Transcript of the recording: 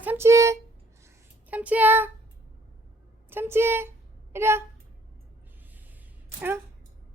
참치! 참치야! 참치! 이리 와. 응?